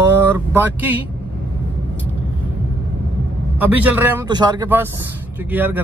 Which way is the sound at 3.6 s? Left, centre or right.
Centre.